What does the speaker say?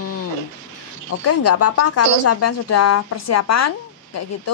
Oke, nggak apa-apa kalau sampean sudah persiapan kayak gitu.